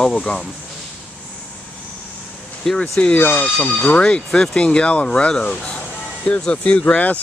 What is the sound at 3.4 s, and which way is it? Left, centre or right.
Speech, left.